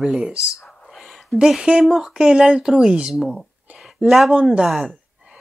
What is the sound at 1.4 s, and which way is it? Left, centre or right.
Speech, centre.